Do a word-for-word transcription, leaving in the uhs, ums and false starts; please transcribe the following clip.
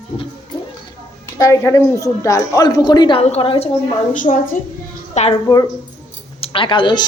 আর এখানে মুসুর ডাল, অল্প করেই ডাল করা হয়েছে কারণ মাংস আছে, তার উপর একাদশী।